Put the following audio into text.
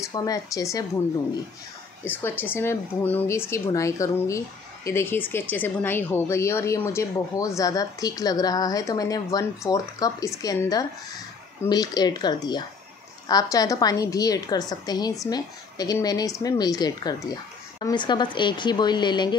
इसको मैं अच्छे से भून लूँगी। इसको अच्छे से मैं भूनूंगी, इसकी भुनाई करूँगी। ये देखिए इसकी अच्छे से भुनाई हो गई है और ये मुझे बहुत ज़्यादा थिक लग रहा है, तो मैंने 1/4 कप इसके अंदर मिल्क ऐड कर दिया। आप चाहें तो पानी भी ऐड कर सकते हैं इसमें, लेकिन मैंने इसमें मिल्क ऐड कर दिया। हम इसका बस एक ही बॉईल ले लेंगे।